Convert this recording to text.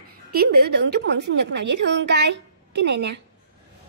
Kiếm biểu tượng chúc mừng sinh nhật nào dễ thương coi. Cái này nè.